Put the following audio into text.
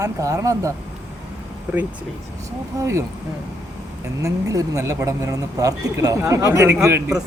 കാരണം എന്താ? റീച്ച്. സ്വാഭാവികം. എന്നെങ്കിലും ഒരു നല്ല പടം വരണമെന്ന് പ്രാർത്ഥിക്കണം എനിക്ക് വേണ്ടി.